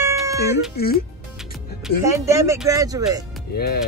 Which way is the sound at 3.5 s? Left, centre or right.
Left.